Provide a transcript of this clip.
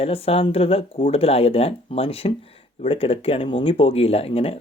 ജലസാന്ദ്രത കൂടുതലായതിനാൽ മനുഷ്യൻ ഇവിടെ കിടക്കുകയാണെങ്കിൽ മുങ്ങിപ്പോകുകയില്ല. ഇങ്ങനെ.